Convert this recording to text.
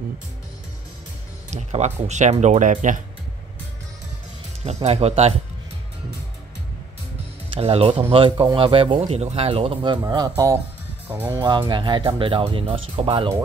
Đây, các bác cùng xem đồ đẹp nha. Ngắt ngay khỏi tay. Đây là lỗ thông hơi. Con V4 thì nó có hai lỗ thông hơi mà rất là to. Còn con 1200 đời đầu thì nó sẽ có 3 lỗ.